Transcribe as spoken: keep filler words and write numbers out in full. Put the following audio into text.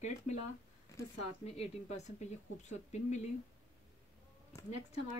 Kit मिला, फिर साथ में एटीन परसेंट पे ये खूबसूरत पिन मिली। नेक्स्ट हमारे।